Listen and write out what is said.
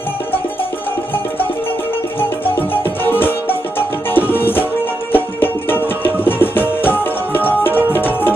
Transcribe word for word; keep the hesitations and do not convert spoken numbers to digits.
(no speech)